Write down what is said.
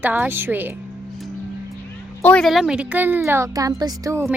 ದಾಶ್ವೆ. ಓ, ಇದೆಲ್ಲ ಮೆಡಿಕಲ್ ಕ್ಯಾಂಪಸ್ದು.